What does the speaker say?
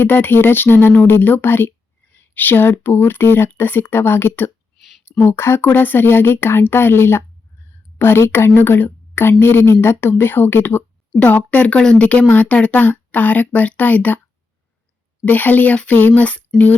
ಧೀರಜ್ನನ್ನ ನೋಡಿದ್ಲು ಪರಿ. ಶರ್ಟ್ ಪೂರ್ತಿ ರಕ್ತಸಿಕ್ತವಾಗಿತ್ತು. ಮುಖ ಕೂಡ ಸರಿಯಾಗಿ ಕಾಣ್ತಾ ಇರಲಿಲ್ಲ. ಬರೀ ಕಣ್ಣುಗಳು ಕಣ್ಣೀರಿನಿಂದ ತುಂಬಿ ಹೋಗಿದ್ವು. ಡಾಕ್ಟರ್ಗಳೊಂದಿಗೆ ಮಾತಾಡ್ತಾ ತಾರಕ್ ಬರ್ತಾ ಇದ್ದ. ದೆಹಲಿಯ ಫೇಮಸ್.